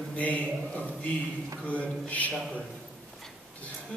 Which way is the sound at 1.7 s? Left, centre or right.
Left.